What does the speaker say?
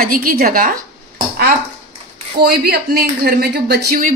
भाजी की जगह आप कोई भी अपने घर में जो बची हुई।